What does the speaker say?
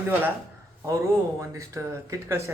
ಬಂದಿವಲ್ಲ, ಅವರು ಒಂದಿಷ್ಟು ಕಿಟ್ ಕಳ್ಸ್ಯಾರ.